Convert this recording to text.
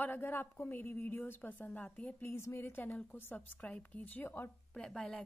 और अगर आपको मेरी वीडियोस पसंद आती है प्लीज़ मेरे चैनल को सब्सक्राइब कीजिए और बेल।